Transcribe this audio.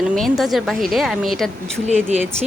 Main দরজার বাহিরে আমি এটা ঝুলিয়ে দিয়েছি।